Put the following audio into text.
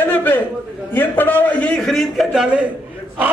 पे ये पड़ा हुआ यही खरीद के डाले।